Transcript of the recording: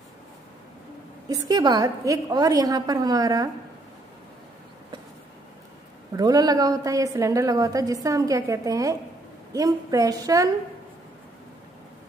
इसके बाद एक और यहाँ पर हमारा रोलर लगा होता है या सिलेंडर लगा होता है, जिससे हम क्या कहते हैं, इम्प्रेशन।